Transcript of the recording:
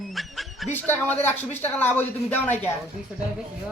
20 টাকা আমাদের 120 টাকা লাভ হয়েছে, তুমি দাও নাই কে? 200 টাকা বেশি।